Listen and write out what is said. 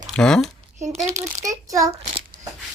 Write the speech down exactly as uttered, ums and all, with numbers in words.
হ্যাঁ। হিন্টার পুত্রের চক।